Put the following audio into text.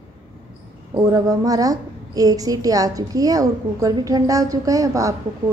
और अब हमारा एक सीटी आ चुकी है और कुकर भी ठंडा हो चुका है। अब आपको खोल।